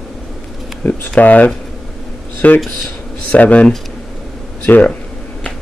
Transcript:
Oops, 5, 6, 7, 0.